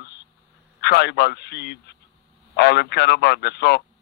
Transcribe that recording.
Tribal Seeds, all them kind of man. So.